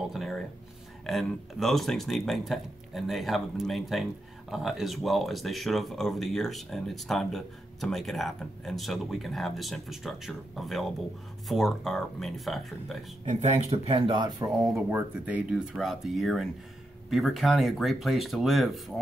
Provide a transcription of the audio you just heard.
Area. And those things need maintained, and they haven't been maintained as well as they should have over the years, and it's time to make it happen, and so that we can have this infrastructure available for our manufacturing base. And thanks to PennDOT for all the work that they do throughout the year. And Beaver County, a great place to live.